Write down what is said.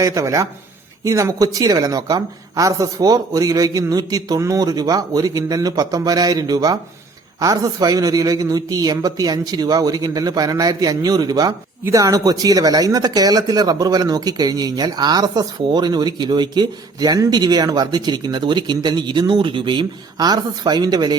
വില. ഇനി നമുക്ക് കൊച്ചിയിലെ വില നോക്കാം. RSS 4 ഒരു കിലോയ്ക്ക് 190 രൂപ, ഒരു ക്വിന്റലിന് 19,000 രൂപ. RSS 5-ന് ഒരു കിലോയ്ക്ക് 185 രൂപ, ഒരു ക്വിന്റലിന് 18,500 രൂപ. ഇതാണ് കൊച്ചിയിലെ വില. ഇന്നത്തെ കേരളത്തിലെ റബ്ബർ വില നോക്കിക്കഴിഞ്ഞു കഴിഞ്ഞാൽ RSS 4-ന് ഒരു കിലോയ്ക്ക് 2 രൂപയാണ് വർദ്ധിച്ചിരിക്കുന്നത്, ഒരു ക്വിന്റലിന് 200 രൂപയും. RSS 5-ന്റെ വില.